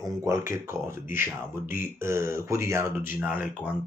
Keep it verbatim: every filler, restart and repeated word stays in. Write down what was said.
Un qualche cosa, diciamo, di eh, quotidiano dozzinale.